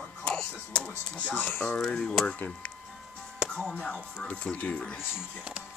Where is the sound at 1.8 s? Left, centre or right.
Centre.